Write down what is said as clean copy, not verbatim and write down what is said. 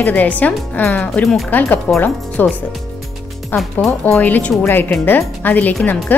ഏകദേശം ഒരു 3/4 കപ്പോളം സോസ്. അപ്പോൾ ഓയിൽ ചൂടായിട്ടുണ്ട്. അതിലേക്ക് നമുക്ക്